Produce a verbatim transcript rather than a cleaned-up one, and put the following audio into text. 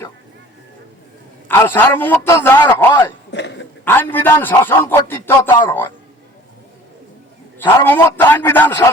আর সার্বভৌমত্ব যার হয়, আইন বিধান শাসন কর্তৃত্ব তার হয়। সার্বভৌমত্ব আইন বিধান।